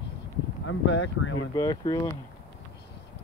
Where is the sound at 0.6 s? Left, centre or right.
Left.